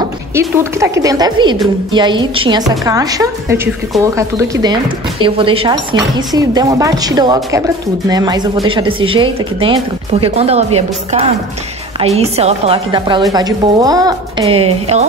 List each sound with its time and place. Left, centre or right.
0.3 s speech: centre